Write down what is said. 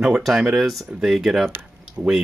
Know what time it is, they get up way